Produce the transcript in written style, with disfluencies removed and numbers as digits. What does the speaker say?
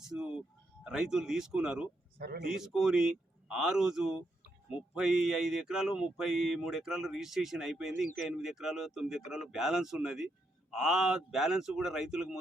రైతులు తీసుకున్నారు. తీసుకొని ఆ రోజు 35 ఎకరాలు, 33 ఎకరాలు రిజిస్ట్రేషన్ అయిపోయింది. ఇంకా 8 ఎకరాలు, 9 ఎకరాలు బ్యాలెన్స్ ఉన్నది. ఆ బ్యాలెన్స్ కూడా రైతులకు.